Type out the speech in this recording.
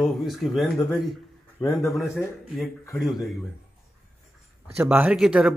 तो इसकी when दबेगी, when दबने से ये खड़ी हो जाएगी वेन. अच्छा, बाहर की तरफ।